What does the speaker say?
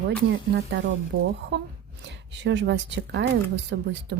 Сьогодні на Таро Бохо. Що ж вас чекає в особистому